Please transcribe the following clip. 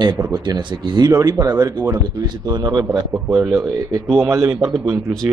Por cuestiones X. Y lo abrí para ver que, bueno, que estuviese todo en orden para después poderlo. Estuvo mal de mi parte porque inclusive.